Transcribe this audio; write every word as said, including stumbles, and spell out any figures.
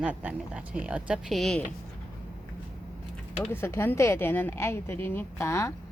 놨답니다. 저희 어차피 여기서 견뎌야 되는 아이들이니까.